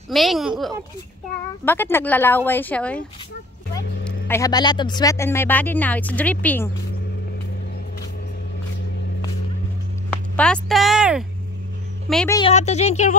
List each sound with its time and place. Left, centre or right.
0.1 s a woman's voice: centre
4.3 s speech: centre
10.3 s a woman's voice: centre
12.4 s speech: left